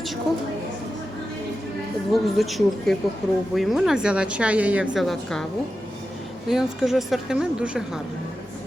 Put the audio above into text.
Двох з дочуркою попробуємо. Вона взяла чай, а я взяла каву. Ну, я вам скажу, асортимент дуже гарний.